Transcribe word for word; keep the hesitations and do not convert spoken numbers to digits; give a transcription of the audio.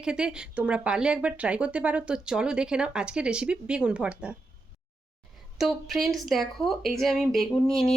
খেতে, তোমরা পারলে একবার ট্রাই করতে পারো। তো চলো দেখে নাও আজকের রেসিপি বেগুন ভর্তা। তো ফ্রেন্ডস দেখো, এই যে আমি বেগুন নিয়ে নিয়ে।